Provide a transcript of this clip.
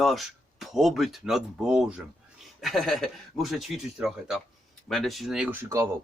Nasz pobyt nad morzem. Muszę ćwiczyć trochę to. Będę się na niego szykował.